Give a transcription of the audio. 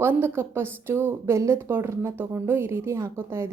1 ಕಪ್ಪಷ್ಟು ಬೆಲ್ಲದ ಪೌಡ್ರನ್ನ ತೊಗೊಂಡು ಈ ರೀತಿ ಹಾಕೋತಾ ಇದ್ದೀನಿ.